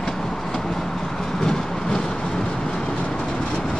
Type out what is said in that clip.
(no speech)